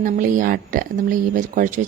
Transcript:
നമ്മൾ ഈ കുഴച്ച്.